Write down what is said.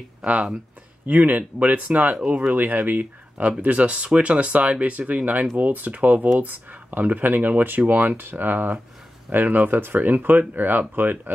unit, but it's not overly heavy. There's a switch on the side, basically 9 volts to 12 volts, depending on what you want. I don't know if that's for input or output.